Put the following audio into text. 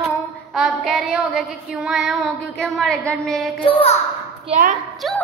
आप कह रहे होंगे कि क्यों आया हूँ, क्योंकि हमारे घर में एक क्या?